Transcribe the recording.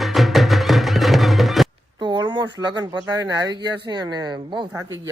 તો ઓલમોસ્ટ લગ્ન પતાવીને આવી ગયા છે અને બહુ થાકી ગયા.